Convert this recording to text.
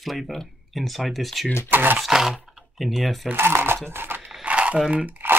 Flavour inside this tube. The rest are in here for later.